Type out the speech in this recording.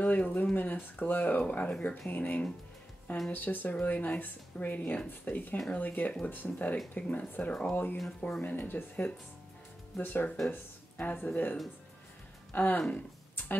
Really luminous glow out of your painting, and it's just a really nice radiance that you can't really get with synthetic pigments that are all uniform and it just hits the surface as it is. I